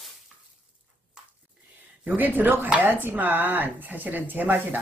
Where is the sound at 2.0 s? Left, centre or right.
Right.